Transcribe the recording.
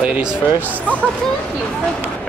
Ladies first. Oh, thank you.